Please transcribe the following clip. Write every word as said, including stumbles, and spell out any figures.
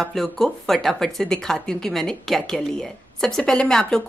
आप लोगों को फटाफट से दिखाती हूँ कि मैंने क्या क्या लिया है। सबसे पहले मैं आप लोग